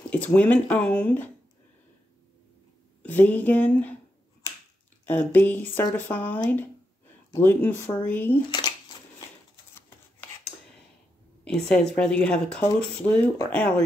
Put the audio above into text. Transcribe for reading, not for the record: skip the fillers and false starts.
It's women owned, vegan, bee certified, gluten-free. It says whether you have a cold, flu, or allergy.